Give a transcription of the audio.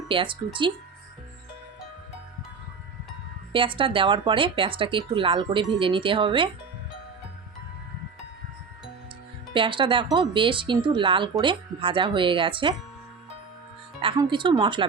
পেঁয়াজ কুচি। পেঁয়াজটা দেওয়ার পরে পেঁয়াজটাকে একটু লাল করে ভেজে নিতে হবে। পেঁয়াজটা দেখো বেশ কিন্তু লাল করে ভাজা হয়ে গেছে। এখন কিছু মশলা।